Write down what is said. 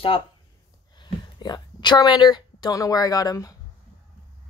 Stop. Yeah. Charmander, don't know where I got him.